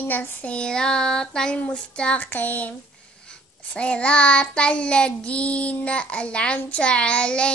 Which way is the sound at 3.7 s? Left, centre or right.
Centre.